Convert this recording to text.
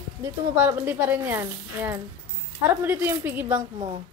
Dito mo para, hindi pa rin yan. Yan. Harap mo dito yung piggy bank mo.